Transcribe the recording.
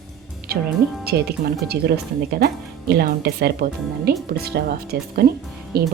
చూడండి, చేతికి మనకు జిగురు వస్తుంది కదా, ఇలా ఉంటే సరిపోతుందండి. ఇప్పుడు స్టవ్ ఆఫ్ చేసుకొని ఈ